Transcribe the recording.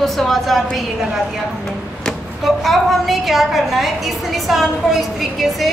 तो 4.25 पे ये लगा दिया हमने। तो अब हमने क्या करना है, इस निशान को इस तरीके से।